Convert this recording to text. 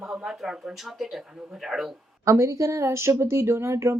ભાવમાં 3.76%નો ઘટાડો. અમેરિકાના રાષ્ટ્રપતિ ડોનાલ્ડ ટ્રમ્પ.